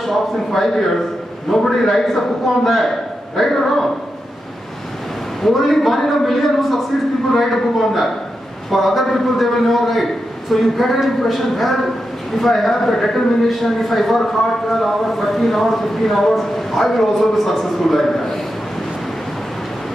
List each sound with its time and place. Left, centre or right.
0.0 s a man's voice: centre
5.4 s speech: centre